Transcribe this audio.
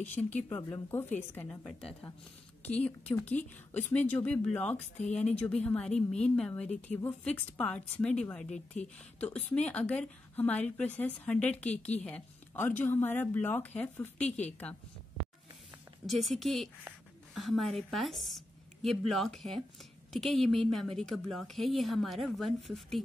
की प्रॉब्लम को फेस करना पड़ता था कि क्योंकि उसमें जो भी ब्लॉक्स थे, यानी जो भी हमारी मेन मेमोरी थी, वो फिक्स्ड पार्ट्स में डिवाइडेड थी। तो उसमें अगर हमारी प्रोसेस 100K की है और जो हमारा ब्लॉक है 50K का, जैसे कि हमारे पास ये ब्लॉक है, ठीक है, ये मेन मेमोरी का ब्लॉक है, ये हमारा 150।